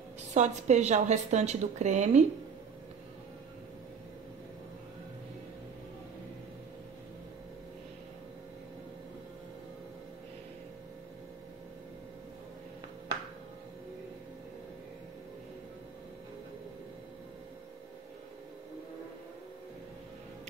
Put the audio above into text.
Só despejar o restante do creme.